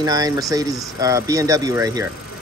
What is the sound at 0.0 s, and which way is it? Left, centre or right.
Speech, centre.